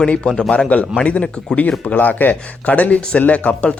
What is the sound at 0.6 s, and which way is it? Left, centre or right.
A man's voice, left.